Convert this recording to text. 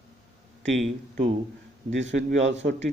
T2, this will be also T.